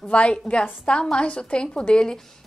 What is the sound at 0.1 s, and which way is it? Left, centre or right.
A woman's voice, left.